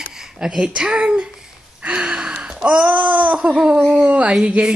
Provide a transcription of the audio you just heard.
Okay, turn. Oh, are you getting